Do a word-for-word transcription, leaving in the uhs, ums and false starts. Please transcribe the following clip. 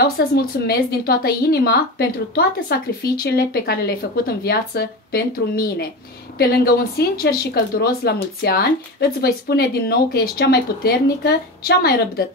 Vreau să-ți mulțumesc din toată inima pentru toate sacrificiile pe care le-ai făcut în viață pentru mine. Pe lângă un sincer și călduros la mulți ani, îți voi spune din nou că ești cea mai puternică, cea mai răbdătoare.